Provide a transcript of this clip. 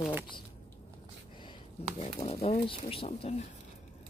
Phillips. Grab one of those for something.